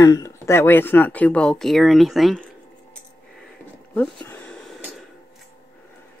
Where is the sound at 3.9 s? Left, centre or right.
Centre.